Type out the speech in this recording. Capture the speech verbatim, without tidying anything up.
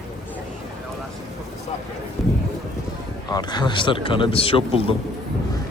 Arkadaşlar, cannabis shop buldum.